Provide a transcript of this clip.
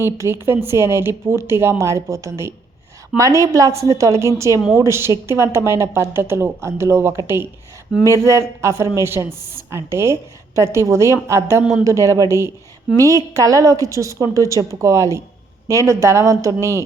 మీ frequency అనేది పూర్తిగా మారిపోతుంది. మనీ బ్లాక్స్ని తొలగించే 3 శక్తివంతమైన పద్ధతులు. అందులో ఒకటి మిర్రర్ అఫర్మేషన్స్. అంటే ప్రతి ఉదయం అద్దం ముందు నిలబడి మీ కళ్ళలోకి చూసుకుంటూ చెప్పుకోవాలి, నేను ధనవంతుణ్ణి.